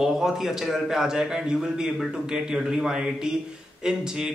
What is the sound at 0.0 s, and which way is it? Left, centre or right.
A man's voice, centre.